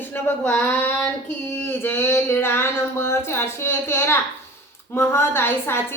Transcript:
कृष्ण भगवान की जय. लीळा नंबर 413. महदाई साची.